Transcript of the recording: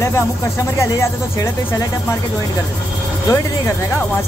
पे अमुक कस्टमर क्या ले जाते तो छेड़े पे सेलो टेप मार के ज्वाइंट कर देते, ज्वाइंट नहीं करने का, वहाँ।